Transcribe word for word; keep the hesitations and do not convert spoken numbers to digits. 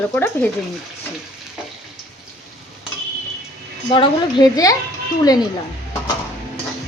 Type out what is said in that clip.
করে ভেজে নিচ্ছি। বড়াগুলো ভেজে তুলে নিলাম।